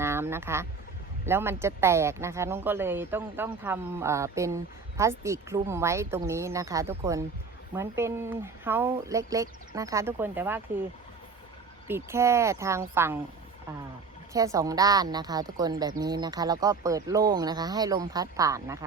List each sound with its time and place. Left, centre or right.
0.0 s a sound: centre
1.2 s speech: centre
11.9 s speech: centre
14.3 s speech: centre